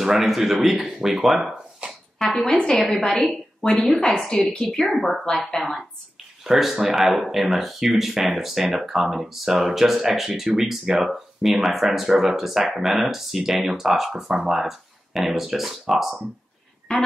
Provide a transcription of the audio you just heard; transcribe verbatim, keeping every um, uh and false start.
Running through the week, week one. Happy Wednesday, everybody. What do you guys do to keep your work-life balance? Personally, I am a huge fan of stand-up comedy. So just actually two weeks ago, me and my friends drove up to Sacramento to see Daniel Tosh perform live, and it was just awesome. And